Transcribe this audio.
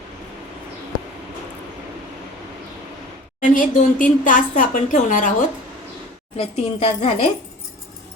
हे 2-3 तास आपण ठेवणार आहोत. आपले 3 तास झाले.